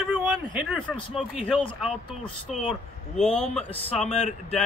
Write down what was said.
Everyone, Henry from Smoky Hills Outdoor Store. Warm summer day.